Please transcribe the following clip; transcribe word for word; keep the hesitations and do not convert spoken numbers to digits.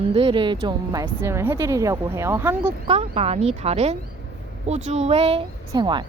점들을 좀 말씀을 해드리려고 해요. 한국과 많이 다른 호주의 생활.